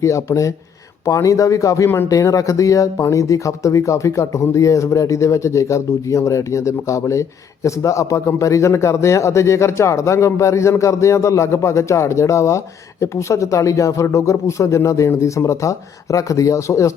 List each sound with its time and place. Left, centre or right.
0.0 s speech: left